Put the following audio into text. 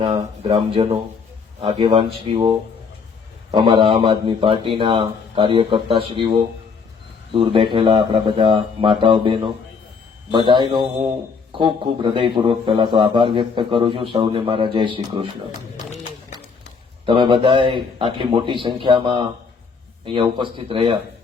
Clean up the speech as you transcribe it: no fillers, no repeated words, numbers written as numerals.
ગ્રામજનો, આગેવાનશ્રીઓ, અમારા આમ આદમી પાર્ટીના કાર્યકર્તાશ્રીઓ, દૂર બેઠેલા આપણા બધા માતાઓ બહેનો, બધાયનો હું ખૂબ ખૂબ હૃદયપૂર્વક પહેલા તો આભાર વ્યક્ત કરું છું. સૌને મારા જય શ્રી કૃષ્ણ. તમે બધાએ આટલી મોટી સંખ્યામાં અહીંયા ઉપસ્થિત રહ્યા.